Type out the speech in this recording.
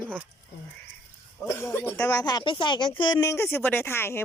แต่ว่าถ้าไปใส่กลางคืนนี่ก็สิบ่ได้ถ่ายให้